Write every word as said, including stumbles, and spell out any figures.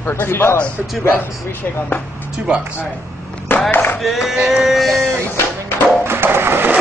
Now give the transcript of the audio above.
For two bucks? For two bucks. Reshake on that. Two bucks. All right. Backstage! Are you filming?